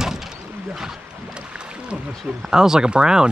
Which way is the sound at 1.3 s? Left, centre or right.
Right.